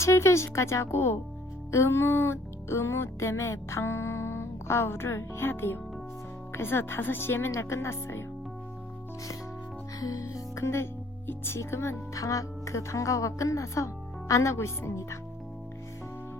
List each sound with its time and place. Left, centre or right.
0.0 s speech: left
10.0 s music: left
11.3 s speech: left